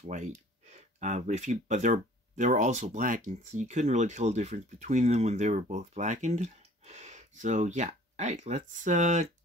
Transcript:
White. But they were also blackened, so you couldn't really tell the difference between them when they were both blackened. So yeah, alright, let's